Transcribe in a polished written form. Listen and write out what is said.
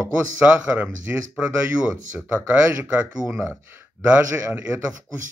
Молоко с сахаром здесь продается, такая же, как и у нас. Даже это вкуснее.